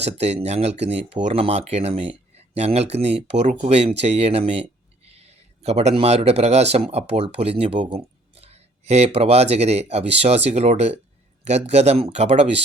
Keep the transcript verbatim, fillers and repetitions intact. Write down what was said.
ഞങ്ങൾക്ക് നീ പൂർണ്ണമാക്കണമേ, ഞങ്ങൾക്ക് നീ പൊറുക്കുകയും ചെയ്യണമേ. കപടന്മാരുടെ പ്രകാശം അപ്പോൾ പൊലിഞ്ഞു പോകും. ഹേ പ്രവാചകരെ, അവിശ്വാസികളോട് ഗദ്ഗദം കപട.